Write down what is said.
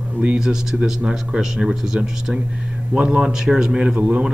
Leads us to this next question here, which is interesting. One lawn chair is made of aluminum.